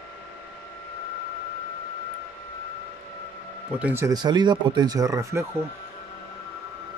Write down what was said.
Potencia de salida, potencia de reflejo.